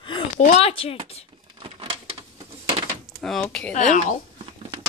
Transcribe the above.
Watch it. Okay then. Ow.